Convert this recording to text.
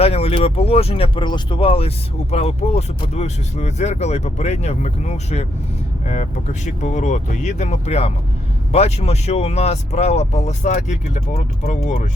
Зайняли ліве положення, перелаштувались у праву полосу, подивившись в ліве дзеркало і попередньо вмикнувши показчик повороту. Їдемо прямо. Бачимо, що у нас права полоса тільки для повороту праворуч.